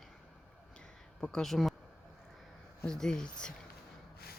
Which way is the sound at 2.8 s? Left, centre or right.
Centre.